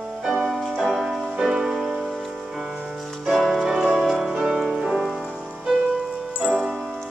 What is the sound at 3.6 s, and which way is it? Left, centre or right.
Music, centre.